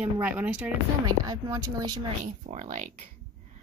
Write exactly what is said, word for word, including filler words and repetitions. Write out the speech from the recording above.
Right when I started filming. I've been watching Alisha Marie for like